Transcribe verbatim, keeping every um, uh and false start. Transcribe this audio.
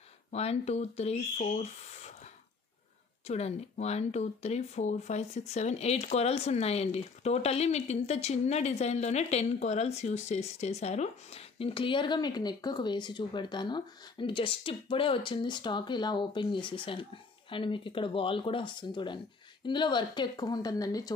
One two three four చూడండి, one two three four five six seven eight corals ఉన్నాయండి. Totally మీకు ఇంత చిన్న డిజైన్లోనే ten corals use చేసి చేశారు. నేను క్లియర్గా మీకు నెక్కు వేసి చూపెడతాను. అండ్ జస్ట్ ఇప్పుడే వచ్చింది స్టాక్, ఇలా ఓపెన్ చేసేసాను. అండ్ మీకు ఇక్కడ బాల్ కూడా వస్తుంది చూడండి. ఇందులో వర్క్ ఎక్కువ ఉంటుందండి.